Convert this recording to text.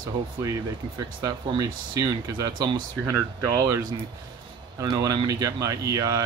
So hopefully they can fix that for me soon, because that's almost $300, and I don't know when I'm going to get my EI.